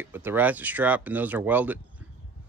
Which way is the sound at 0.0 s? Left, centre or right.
Centre.